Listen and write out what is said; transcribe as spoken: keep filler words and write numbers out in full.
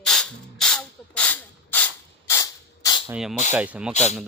અહીંયા મકાઈ છે, મકાઈનું.